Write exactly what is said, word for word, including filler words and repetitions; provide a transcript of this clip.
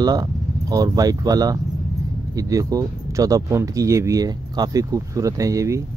और वाइट वाला, ये देखो चौदह पौंड की ये भी है, काफ़ी खूबसूरत है ये भी।